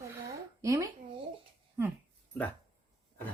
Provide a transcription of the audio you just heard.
ఏమి? దా.